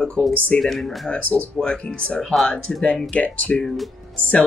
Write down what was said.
Vocals, see them in rehearsals working so hard to then get to sell.